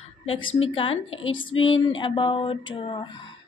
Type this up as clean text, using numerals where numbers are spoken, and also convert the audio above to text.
Laxmikant. It's been about.